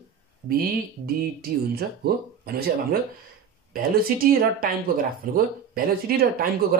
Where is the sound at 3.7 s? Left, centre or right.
Right.